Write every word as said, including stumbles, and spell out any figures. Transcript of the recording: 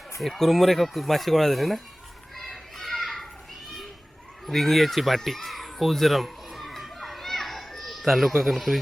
हे कुरमुरे का मासे गोळा झाले ना. रिंगियाची बाटी, ओझरम, तालुका कणकवली.